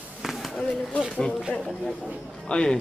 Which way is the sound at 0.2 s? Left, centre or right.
Centre.